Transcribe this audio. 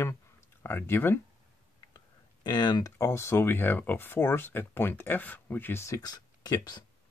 Are given, and also we have a force at point F, which is 6 kips.